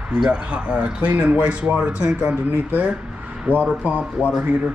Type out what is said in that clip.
You got clean and wastewater tank underneath there, water pump, water heater.